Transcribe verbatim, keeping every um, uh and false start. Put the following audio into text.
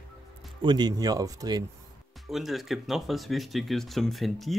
Und ihn hier aufdrehen. Und es gibt noch was Wichtiges zum Ventil.